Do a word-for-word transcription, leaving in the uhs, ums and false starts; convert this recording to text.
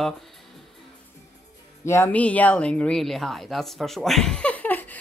Yeah, me yelling really high, that's for sure.